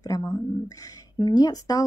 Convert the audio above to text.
Прямо мне стало.